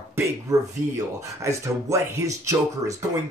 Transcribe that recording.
Big reveal as to what his Joker is going